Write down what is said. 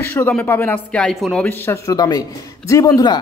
দামে পাবেন আজকে আইফোন, অবিশ্বাস্য দামে। জি বন্ধুরা।